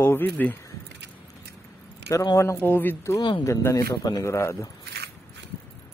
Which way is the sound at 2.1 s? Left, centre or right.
Left.